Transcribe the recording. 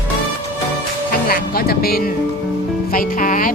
ข้างหลังก็จะเป็น ไฟท้าย